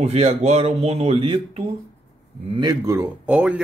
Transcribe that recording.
Vamos ver agora o monolito negro. Olha.